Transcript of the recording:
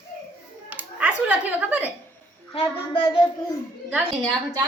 આ શું લખ્યું ખબર હે? Happy birthday. ગાવ.